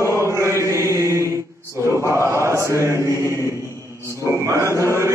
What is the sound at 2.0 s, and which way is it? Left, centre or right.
Chant, right.